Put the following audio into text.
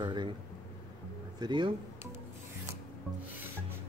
Starting our video.